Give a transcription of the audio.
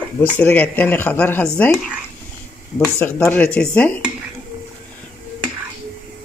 بص رجعت تاني خضرها إزاي، بص خضرت إزاي.